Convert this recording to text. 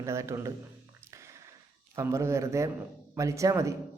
ചെയ്യേണ്ടതായിട്ടുണ്ട്. പമ്പർ വെറുതെ വലിച്ചാൽ മതി.